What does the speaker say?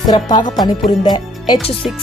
சிறப்பாக பணிபுரிந்த H6.